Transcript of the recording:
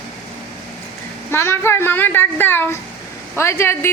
মামা কই? মামা ডাক দাও। ওই যে।